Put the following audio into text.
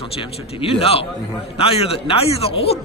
Championship team. You know. Now you're the old.